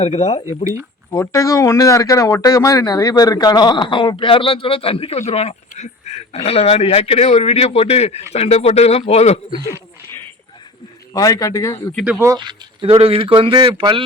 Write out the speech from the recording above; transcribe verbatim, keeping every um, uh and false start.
இருக்குதா எப்படி? ஒட்டகம் ஒன்று தான் இருக்கு. ஆனால் ஒட்டகம் மாதிரி நிறைய பேர் இருக்கானோ, அவன் பேரெல்லாம் சொன்னா சண்டைக்கு வந்துருவானோ. அதனால வேண்டாம். ஏற்கனவே ஒரு வீடியோ போட்டு சண்டை போட்டதெல்லாம் போதும். வாய் காட்டுங்க, கிட்ட போ. இதோட இதுக்கு வந்து பல்.